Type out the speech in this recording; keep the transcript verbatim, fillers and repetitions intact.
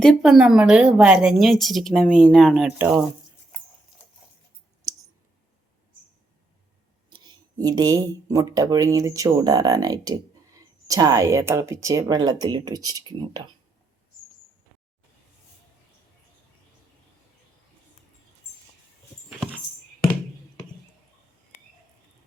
ഇതിപ്പം നമ്മൾ വരഞ്ഞു വെച്ചിരിക്കുന്ന മീനാണ് കേട്ടോ. ഇതേ മുട്ട പുഴുങ്ങിയത് ചൂടാറാനായിട്ട് ചായ തിളപ്പിച്ച് വെള്ളത്തിലിട്ട് വെച്ചിരിക്കുന്നു കേട്ടോ.